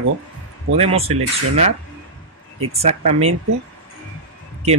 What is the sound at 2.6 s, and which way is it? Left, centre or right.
Speech, centre.